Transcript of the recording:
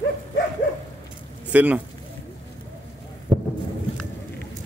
Сильно?